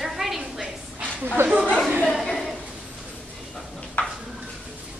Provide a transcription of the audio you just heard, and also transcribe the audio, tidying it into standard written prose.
Their hiding place.